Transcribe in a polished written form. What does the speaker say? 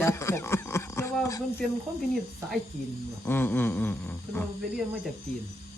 แต่ว่าเพิ่นเป็นคอมมิวนิสต์สายจีนว่ะ เพิ่นว่าไปเรียนมาจากจีน